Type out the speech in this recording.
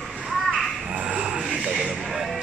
Ah, ito dalam.